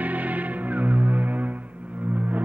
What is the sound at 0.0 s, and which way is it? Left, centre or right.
Music, right.